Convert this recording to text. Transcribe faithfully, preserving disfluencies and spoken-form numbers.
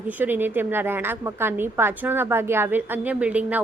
કિશોરીને તેમના રહેણાંક મકાનની પાછળના ભાગે આવેલ અન્ય બિલ્ડિંગના.